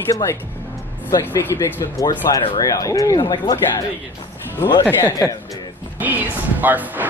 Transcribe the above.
He can like fakie big spin board slide a rail. You know what I mean? I'm like, look at him. Look at him, dude. These are